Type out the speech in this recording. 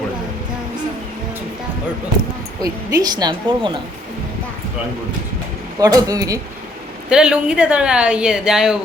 ওই দিস না, আমি পরবো না। পড়ো তুমি। তোরা লুঙ্গিতে তোর ইয়ে যাই।